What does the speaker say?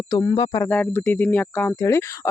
ತುಂಬ ಪರದಾಡ್ಬಿಟ್ಟಿದ್ದೀನಿ ಅಕ್ಕ ಅಂಥೇಳಿ.